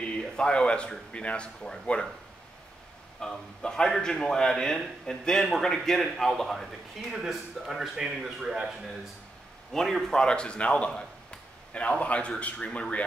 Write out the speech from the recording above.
a thioester, it could be an acid chloride, whatever. The hydrogen will add in, and then we're going to get an aldehyde. The key to this, understanding this reaction is one of your products is an aldehyde, and aldehydes are extremely reactive.